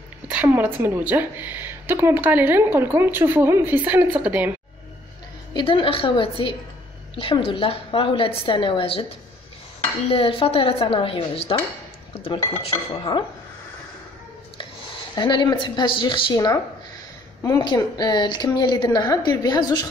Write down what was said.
وتحمرت من الوجه. دوك ما بقى لي غير نقول لكم تشوفوهم في صحن التقديم. إذا اخواتي الحمد لله راهو العدس تاعنا واجد، الفطيره تاعنا راهي واجدة، نقدم لكم تشوفوها. هنا اللي ما تحبهاش تجي خشينه ممكن الكمية اللي درناها دير بها زوج.